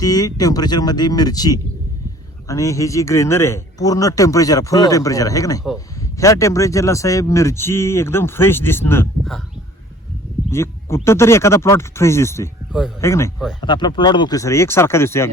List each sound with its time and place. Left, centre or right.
0.0 s speech: centre
10.5 s speech: centre